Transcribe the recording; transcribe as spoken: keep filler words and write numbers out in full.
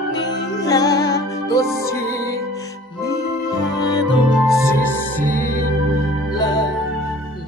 Mi, ré, do, si, mi, ré, do, si, si, lá.